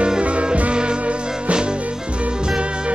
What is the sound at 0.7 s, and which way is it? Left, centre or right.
Music, right.